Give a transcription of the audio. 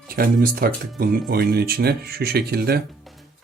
Kendimiz taktık bunun oyunun içine. Şu şekilde.